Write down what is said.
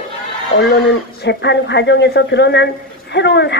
언론은 재판 과정에서 드러난 새로운